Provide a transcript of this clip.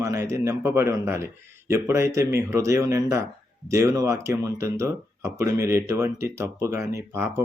అనేది నింపబడి ఉండాలి. ఎప్పుడైతే మీ హృదయం నిండా దేవుని వాక్యం ఉంటుందో అప్పుడు మీరు ఎటువంటి తప్పు కానీ పాపం.